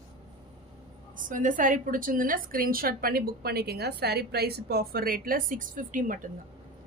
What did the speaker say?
So இந்த sari பிடிச்சிருந்துன்னா screenshot பண்ணி book பண்ணிக்கோங்க. சாரீ ப்ரைஸ் இப்போ ஆஃபர் ரேட்டில் 650 மட்டும்தான்.